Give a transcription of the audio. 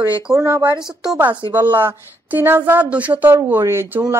Korona vairasottu basibólla 3200or uore jumla.